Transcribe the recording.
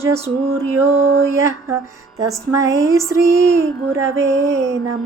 సూర్యో యః తస్మై శ్రీ గురవే.